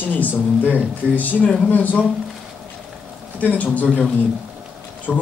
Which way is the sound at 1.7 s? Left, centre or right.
Left.